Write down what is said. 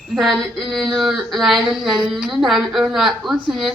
దానికి నేను రాయడం జరిగింది. దాంట్లో నాకు.